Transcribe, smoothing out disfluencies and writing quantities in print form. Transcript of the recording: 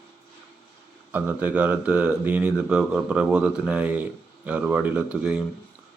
അന്നത്തെ കാലത്ത് ദീനി പ്രബോധനത്തിനായി ഏർവാടിയിലെത്തുകയും.